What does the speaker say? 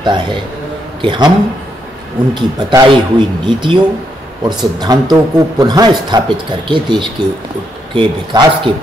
है कि हम उनकी बताई हुई नीतियों और सिद्धांतों को पुनः स्थापित करके देश के विकास के।